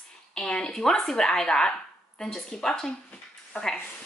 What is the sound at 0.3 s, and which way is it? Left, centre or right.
Speech, centre.